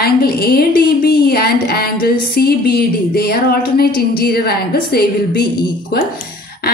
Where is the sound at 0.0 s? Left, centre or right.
Left.